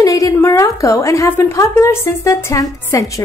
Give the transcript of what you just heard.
Originated in Morocco and have been popular since the 10th century.